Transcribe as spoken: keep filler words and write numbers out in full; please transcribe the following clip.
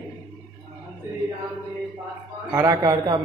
हरा कलर का।